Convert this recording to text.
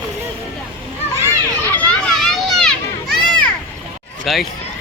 Guys.